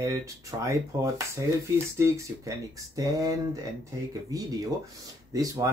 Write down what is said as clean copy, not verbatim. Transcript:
Tripod selfie sticks. You can extend and take a video. This one.